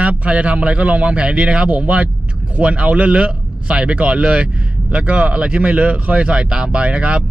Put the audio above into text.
ครับใครจะทำอะไรก็ลองวางแผนดีนะครับผมว่าควรเอาเลอะๆใส่ไปก่อนเลย แล้วก็อะไรที่ไม่เลอะค่อยใส่ตามไปนะครับ